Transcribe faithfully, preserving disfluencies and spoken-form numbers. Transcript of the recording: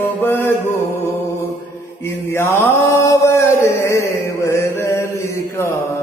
ಸೊಬಗು ಇನ್ಯಾವ ದೇವರಲ್ಲಿ.